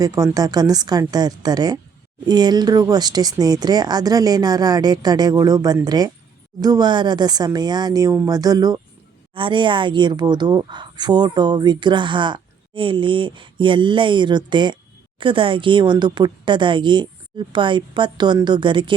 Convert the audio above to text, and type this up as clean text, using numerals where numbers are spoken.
ಬೇಕು ಅಂತ ಕನಸು ಕಾಣ್ತಾ ಇರ್ತಾರೆ. ಎಲ್ರಿಗೂ ಅಷ್ಟೇ ಸ್ನೇಹಿತರೆ, ಅದರಲ್ಲಿ ಏನಾರ ಅಡೆತಡೆಗಳು ಬಂದರೆ ಬುಧವಾರದ ಸಮಯ ನೀವು ಮೊದಲು ಯಾರೇ ಆಗಿರ್ಬೋದು, ಫೋಟೋ, ವಿಗ್ರಹ ಮನೆಯಲ್ಲಿ ಎಲ್ಲ ಇರುತ್ತೆ. ಚಿಕ್ಕದಾಗಿ ಒಂದು ಪುಟ್ಟದಾಗಿ ಸ್ವಲ್ಪ 21 ಗರಿಕೆ.